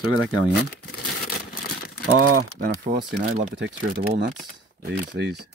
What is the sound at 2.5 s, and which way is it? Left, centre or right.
Speech, right.